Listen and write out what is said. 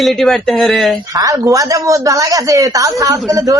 লিটি বাড়তে হেরে। আর গোয়াতে বহুত ভালো গেছে, তাও সাহস করে।